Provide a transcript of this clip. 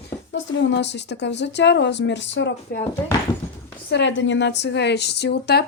На столі у нас ось таке взуття, розмір 45. Всередині на цигаєчці утеплення.